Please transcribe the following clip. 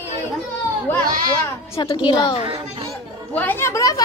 Buah. 1 kilo. Buahnya berapa?